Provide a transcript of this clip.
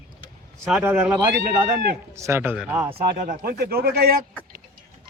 60,000ला मागितले दादांनी. 60,000. हा, 60,000. कोणते दोघं काय एक?